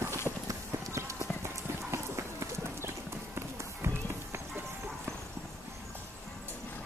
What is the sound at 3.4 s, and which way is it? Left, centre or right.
Run, right.